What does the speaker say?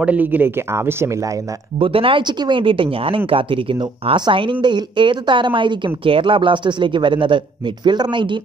ലീഗിലേക്ക് ആവശ്യമില്ല എന്ന്. ബുധനാഴ്ചയ്ക്ക് വേണ്ടിയിട്ട് ഞാനും കാത്തിരിക്കുന്നു. ആ സൈനിങ് ഡേയിൽ ഏത് താരമായിരിക്കും കേരള ബ്ലാസ്റ്റേഴ്സിലേക്ക് വരുന്നത്? മിഡ്ഫീൽഡർ 19.